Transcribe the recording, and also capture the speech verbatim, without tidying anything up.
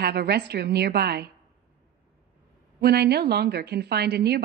Have a restroom nearby. When I no longer can find a nearby